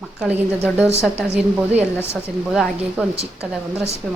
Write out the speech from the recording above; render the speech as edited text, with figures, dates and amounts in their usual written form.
ಮಕ್ಕಳಿಗಿಂತ ದೊಡ್ಡವರು ಸಹ ತಿನ್ಬೋದು, ಎಲ್ಲರೂ ಸಹ ತಿನ್ಬೋದು. ಹಾಗೆ ಒಂದು ಚಿಕ್ಕದಾಗಿ ಒಂದು ರೆಸಿಪಿ.